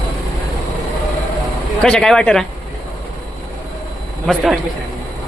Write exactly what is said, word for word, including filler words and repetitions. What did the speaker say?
कशा काय वाटत? मस्त.